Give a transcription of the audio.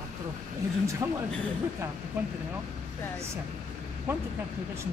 4. E aggiungiamo altre due carte. Quante ne ho? 6. 6. Quante carte adesso?